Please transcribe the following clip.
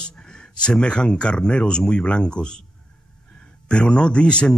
Semejan carneros muy blancos, pero no dicen.